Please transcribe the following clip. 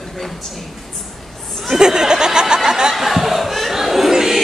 Red tape is the best.